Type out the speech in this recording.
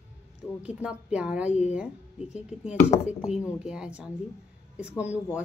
तो कितना प्यारा ये है, देखिए कितनी अच्छे से क्लीन हो गया है चांदी। इसको हम लोग वॉश।